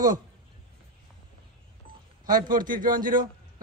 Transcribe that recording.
5 4 3 2 1 0।